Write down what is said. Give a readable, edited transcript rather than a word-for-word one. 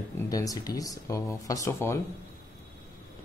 Densities. First of all,